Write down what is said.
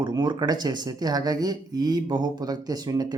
ಮೂರು ಕಡೆ ಛೇದಿಸೈತಿ. ಹಾಗಾಗಿ ಈ ಬಹುಪದೋಕ್ತಿಯ ಶೂನ್ಯತೆ.